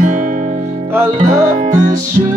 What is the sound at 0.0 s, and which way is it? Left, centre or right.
Music, right.